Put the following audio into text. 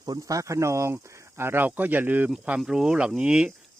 ฝนฟ้าคะนองเราก็อย่าลืมความรู้เหล่านี้